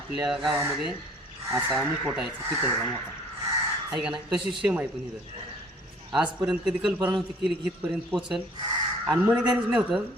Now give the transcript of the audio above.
आपल्या गावामध्ये असा मुखवटा आहे पितळचा मोठा आहे का नाही, तशीच सेम आहे. पण इथं आजपर्यंत कधी कल्पना नव्हती केली की इथपर्यंत पोचल आणि मनी ध्यानीच नव्हतं.